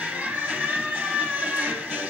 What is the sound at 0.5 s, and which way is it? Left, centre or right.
Music, right.